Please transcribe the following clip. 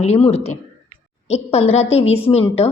मुरते. एक 15 ते 20 मिनटं.